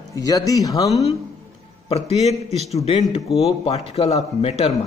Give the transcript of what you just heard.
यदि हम प्रत्येक स्टूडेंट को particle of matter.